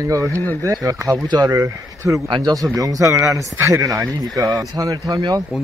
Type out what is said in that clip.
생각을 했는데, 제가 가부좌를 틀고 앉아서 명상을 하는 스타일은 아니니까 산을 타면